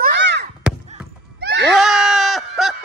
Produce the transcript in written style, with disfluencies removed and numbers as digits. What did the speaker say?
Wow!